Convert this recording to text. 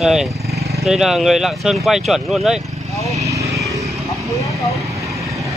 Đây là người Lạng Sơn quay chuẩn luôn đấy.